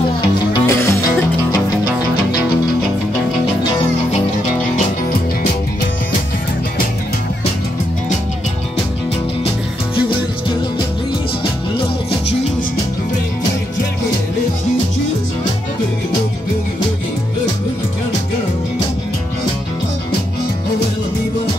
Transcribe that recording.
You will the breeze, love to choose, ring, ring, jacket if you choose. Boogie, boogie, boogie, boogie, boogie, boogie kind of girl. Oh, well, me, but.